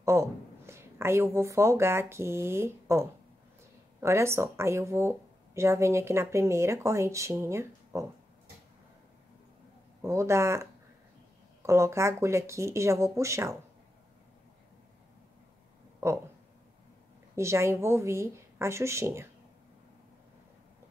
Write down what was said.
Ó. Aí, eu vou folgar aqui, ó. Olha só, aí eu vou, já venho aqui na primeira correntinha, ó. Vou colocar a agulha aqui e já vou puxar, ó. Ó. E já envolvi a xuxinha.